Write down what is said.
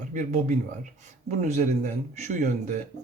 Bir bobin var. Bunun üzerinden şu yönde.